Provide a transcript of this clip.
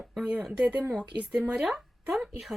Де димок із димаря, там і